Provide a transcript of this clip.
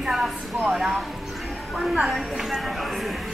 La scuola può andare anche bene così.